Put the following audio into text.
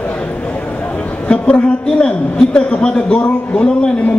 Keprihatinan kita kepada golongan yang